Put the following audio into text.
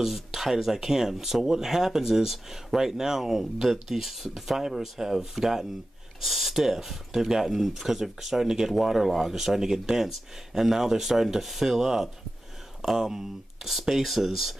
As tight as I can. So what happens is right now that these fibers have gotten stiff. They've gotten, because they're starting to get waterlogged, they're starting to get dense, and now they're starting to fill up spaces.